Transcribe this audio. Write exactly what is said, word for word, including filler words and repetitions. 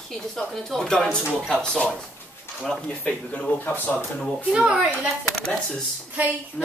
You're just not going to talk. We're going to walk outside. Come on up on your feet. We're going to walk outside. We're going to walk. You know I wrote you letters. Letters? They.